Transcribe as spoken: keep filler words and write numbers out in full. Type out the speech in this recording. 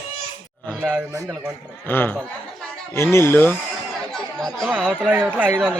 వందల యాభై మంది ఇలా కొంటారు. ఆ. ఎన్ని ఇల్లు? మొత్తం అవతల యువతల ఐదు వందల.